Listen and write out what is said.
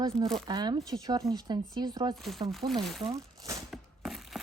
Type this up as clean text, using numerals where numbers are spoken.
Розміру М чи чорні штанці з розрізом понизу.